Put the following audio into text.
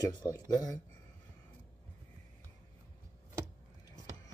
Just like that.